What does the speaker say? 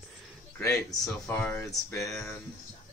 Great. So far it's been.